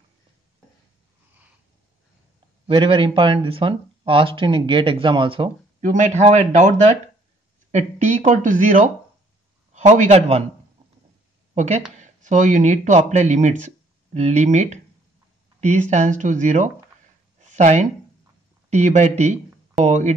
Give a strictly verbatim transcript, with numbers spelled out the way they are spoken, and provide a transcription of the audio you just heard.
Very very important this one, asked in a GATE exam also. You might have a doubt that at t equal to zero, how we got one? Okay, so you need to apply limits. Limit t stands to zero sin t by t. So it